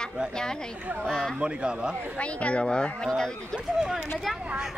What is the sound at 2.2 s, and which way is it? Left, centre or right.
Speech, centre.